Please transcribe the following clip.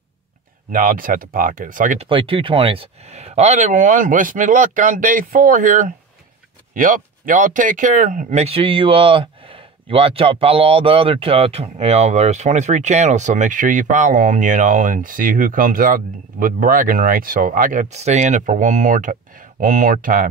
No, I'll just have to pocket it. So I get to play two 20s. All right, everyone. Wish me luck on day 4 here. Yep. Y'all take care. Make sure you watch out, follow all the other, you know, there's 23 channels, so make sure you follow them, you know, and see who comes out with bragging rights. So I got to stay in it for one more time.